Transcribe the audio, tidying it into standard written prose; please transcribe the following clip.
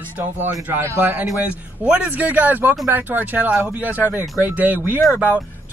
Just don't vlog and drive. No. But anyways, what is good, guys? Welcome back to our channel. I hope you guys are having a great day. We are about